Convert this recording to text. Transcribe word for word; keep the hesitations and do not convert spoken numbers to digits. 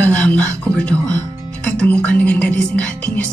Lama aku berdoa, dipertemukan dengan gadis yang hatinya.